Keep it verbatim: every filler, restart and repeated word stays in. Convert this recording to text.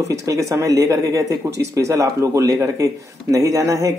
Physical के समय लेकर के गए थे, कुछ स्पेशल आप लोगों को लेकर के नहीं जाना है।